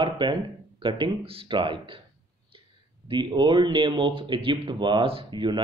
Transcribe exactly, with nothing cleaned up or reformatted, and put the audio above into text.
And cutting strike. The old name of Egypt was United.